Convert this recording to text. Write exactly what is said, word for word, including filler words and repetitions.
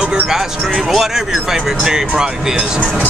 Yogurt, ice cream, or whatever your favorite dairy product is.